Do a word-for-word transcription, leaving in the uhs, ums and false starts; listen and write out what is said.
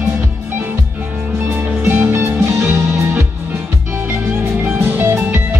(no speech)